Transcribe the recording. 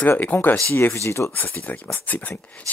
が、今回は CFG とさせていただきます。すいません。